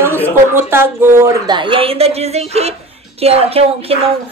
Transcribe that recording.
Deus, como tá gorda. E ainda dizem que não.